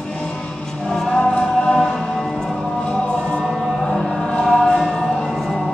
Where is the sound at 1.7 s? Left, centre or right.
Centre.